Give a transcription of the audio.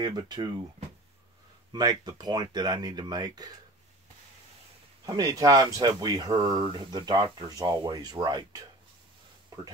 Able to make the point that I need to make. How many times have we heard the doctor's always right?